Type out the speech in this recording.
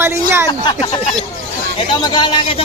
Alin yan? Ito mag-aalaga.